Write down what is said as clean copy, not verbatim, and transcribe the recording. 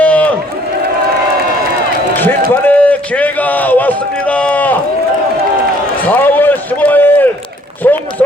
심판의 기회가 왔습니다. 4월 15일.